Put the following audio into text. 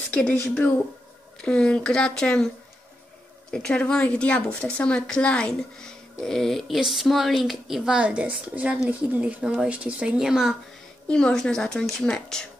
Kiedyś był graczem Czerwonych Diabłów, tak samo jak Klein. Jest Smalling i Valdes. Żadnych innych nowości tutaj nie ma i można zacząć mecz.